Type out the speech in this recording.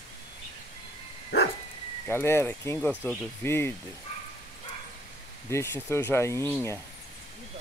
Galera, quem gostou do vídeo, deixe seu joinha.